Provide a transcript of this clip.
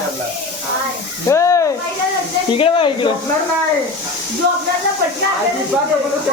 ए, इकडे बघ, इकडे. नाही. झोपण्याचा पटका. अजिबात.